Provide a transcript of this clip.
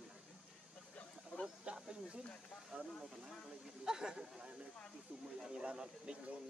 រត់ចាក់ពេញម៉ាស៊ីន អឺនោះនៅតាណាក៏លេខនេះកន្លែងនេះគឺស៊ូមើល នេះបានអត់ដេញទៅ។